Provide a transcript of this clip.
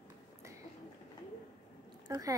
Okay.